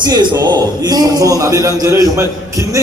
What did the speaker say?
에서 이 네. 정선 아리랑제를 정말 빛내.